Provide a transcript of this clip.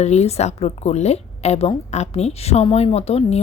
Reels upload করলে এবং আপনি সময় মতো।